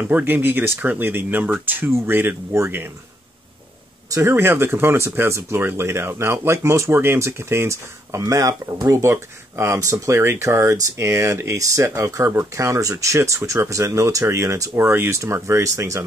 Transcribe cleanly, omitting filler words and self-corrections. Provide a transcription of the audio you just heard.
On BoardGameGeek, it is currently the number 2 rated wargame. So here we have the components of Paths of Glory laid out. Now, like most wargames, it contains a map, a rulebook, some player aid cards, and a set of cardboard counters or chits, which represent military units or are used to mark various things on